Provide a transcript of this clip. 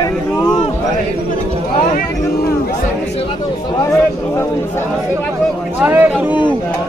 Waheguru.